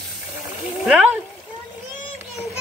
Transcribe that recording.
Hello?